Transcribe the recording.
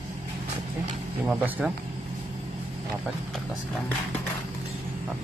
Oke, 15 gram. Apa? 14 gram.